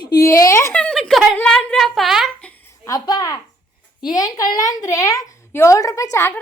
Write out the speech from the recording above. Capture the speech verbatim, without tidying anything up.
ಏನ್ ಕಳ್ಳ ಅಂದ್ರೆ ಅಪ್ಪ, ಅಪ್ಪ ಏನ್ ಕಳ್ಳ ಅಂದ್ರೆ ಏಳು ರೂಪಾಯಿ ಚಾಕ್ಲೇಟ್.